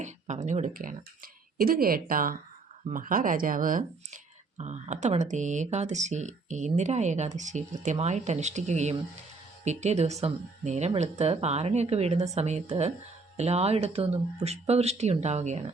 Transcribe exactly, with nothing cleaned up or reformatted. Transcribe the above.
പറഞ്ഞു കൊടുക്കുകയാണ്. ഇത് കേട്ട മഹാരാജാവ് അത്തവണത്തെ ഏകാദശി, ഇന്ദിരാ ഏകാദശി കൃത്യമായിട്ട് അനുഷ്ഠിക്കുകയും പിറ്റേ ദിവസം നേരം വെളുത്ത് പാരണയൊക്കെ വീടുന്ന സമയത്ത് എല്ലായിടത്തു നിന്നും പുഷ്പവൃഷ്ടി ഉണ്ടാവുകയാണ്.